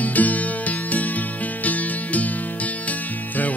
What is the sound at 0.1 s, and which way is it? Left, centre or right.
Music, left.